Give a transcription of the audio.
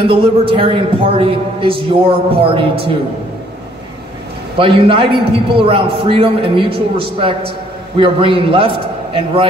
And the Libertarian Party is your party too. By uniting people around freedom and mutual respect, we are bringing left and right.